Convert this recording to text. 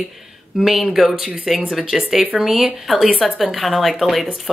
main go-to things of a gist day for me. At least that's been kind of like the latest